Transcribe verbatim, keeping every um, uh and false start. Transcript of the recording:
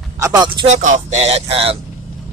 I bought the truck off of that that time.